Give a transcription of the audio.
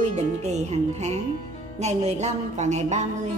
Định kỳ hàng tháng, ngày 15 và ngày 30.